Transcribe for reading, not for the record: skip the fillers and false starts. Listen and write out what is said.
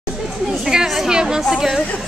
I got here months ago.